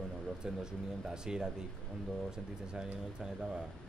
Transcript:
Bueno, lortzen dozunien eta hasieratik ondo sentitzen zarenien oholtzan eta ba,